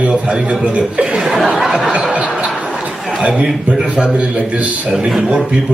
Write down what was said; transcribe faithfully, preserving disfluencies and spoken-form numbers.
Of having a brother. I need better family like this. I need more people.